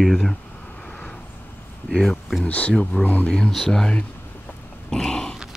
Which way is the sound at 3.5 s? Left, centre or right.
Centre.